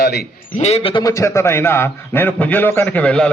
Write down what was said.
ఏ విధము చేతనైనా నేను పుణ్యలోకానికి వెళ్ళాలి.